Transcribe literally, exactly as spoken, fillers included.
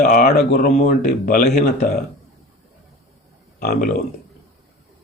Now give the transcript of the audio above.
ఆడగుర్రము వంటి బలహీనత ఆమెలో ఉంది.